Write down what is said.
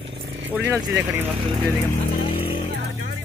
Original चीज़ें खड़ी हैं माशाअल्लाह।